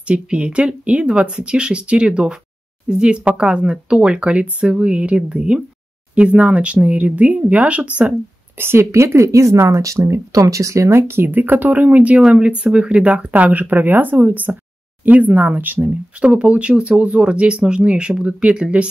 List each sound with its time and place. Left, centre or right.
0.1 s speech: right
8.5 s speech: right
10.9 s speech: right
12.2 s speech: centre
13.3 s speech: right
16.2 s speech: right